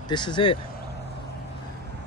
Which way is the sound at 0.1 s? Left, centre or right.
Centre.